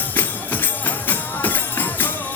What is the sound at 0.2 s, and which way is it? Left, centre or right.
Music, left.